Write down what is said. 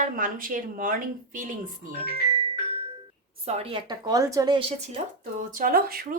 মানুষের morning feelings নিয়ে। Sorry, একটা কল চলে এসেছিল, তো চলো শুরু।